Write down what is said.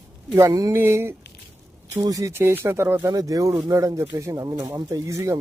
ఇవన్నీ చూసి చేసిన తర్వాతనే దేవుడు ఉన్నాడని చెప్పేసి నమ్మినాం. అంత ఈజీగా.